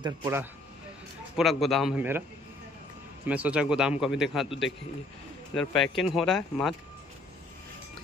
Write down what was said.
इधर पूरा पूरा गोदाम है मेरा। मैं सोचा गोदाम को भी दिखा दूँ। देखिए इधर पैकिंग हो रहा है माल।